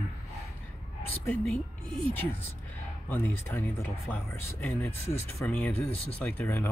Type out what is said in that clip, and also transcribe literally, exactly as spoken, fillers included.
Spending ages on these tiny little flowers, and it's just, for me, it's just like they're in